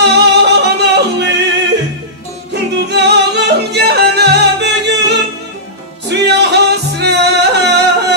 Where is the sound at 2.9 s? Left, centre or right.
Right.